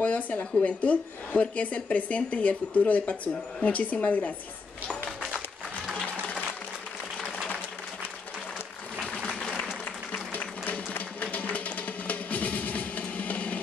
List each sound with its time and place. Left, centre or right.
0.0 s speech: left
5.9 s music: left
10.1 s applause: left
10.6 s music: left